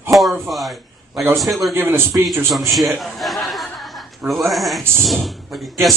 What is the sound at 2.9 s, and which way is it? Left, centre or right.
A man's voice, centre.